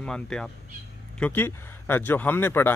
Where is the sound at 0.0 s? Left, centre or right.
Centre.